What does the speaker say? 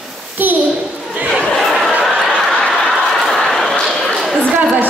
Ty. Zgadza.